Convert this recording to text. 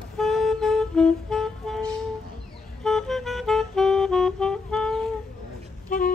(no speech)